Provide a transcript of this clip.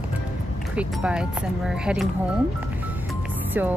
Quick bites and we're heading home. So.